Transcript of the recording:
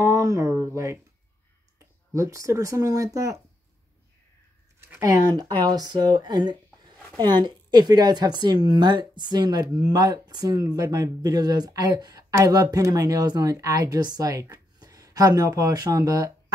Or like lipstick or something like that. And I also, and if you guys have seen my videos, I love painting my nails, and like I just like have nail polish on, but